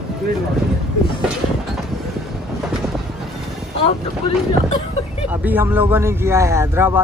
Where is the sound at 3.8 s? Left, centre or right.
Centre.